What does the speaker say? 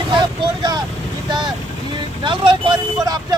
కోడిగా ఈ నెలరాయి క్వారీని కూడా.